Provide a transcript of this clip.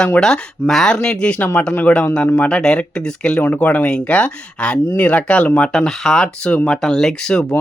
కూడా మ్యారినేట్ చేసిన మటన్ కూడా ఉందన్నమాట. డైరెక్ట్ తీసుకెళ్ళి వండుకోవడమే. ఇంకా అన్ని రకాల mutton hearts, mutton legs,